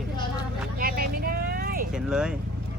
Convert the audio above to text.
ยายไปไม่ได้ เข็นเลย